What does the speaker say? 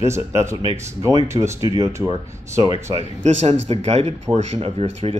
Visit. That's what makes going to a studio tour so exciting. This ends the guided portion of your 3 to